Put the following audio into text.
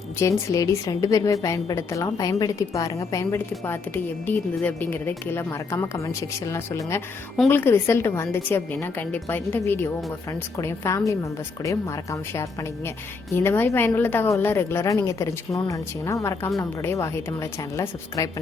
Gents ladies ரெண்டு பேருமே பயன்படுத்தலாம். பயன்படுத்தி பாருங்கள். பயன்படுத்தி பார்த்துட்டு எப்படி இருந்தது அப்படிங்கிறத கீழே மறக்காமல் கமெண்ட் செக்ஷன்லாம் சொல்லுங்கள். உங்களுக்கு ரிசல்ட் வந்துச்சு அப்படின்னா கண்டிப்பாக இந்த வீடியோ உங்கள் ஃப்ரெண்ட்ஸ் கூடயும் ஃபேமிலி மெம்பர்ஸ் கூடயும் மறக்காமல் ஷேர் பண்ணிக்கங்க. இந்த மாதிரி பயனுள்ள தகவல்லாம் ரெகுலராக நீங்கள் தெரிஞ்சுக்கணும்னு நினச்சிங்கன்னா மறக்காமல் நம்மளுடைய வாகை தமிழ் சேனலை சப்ஸ்கிரைப்.